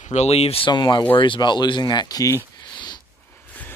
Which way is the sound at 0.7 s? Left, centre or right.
Left.